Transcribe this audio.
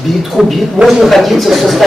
Бит, кубит может находиться в состоянии.